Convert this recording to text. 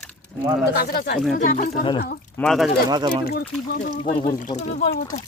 মার কাছে দাও, মার কাছে। বড় বড় বড়। বড়।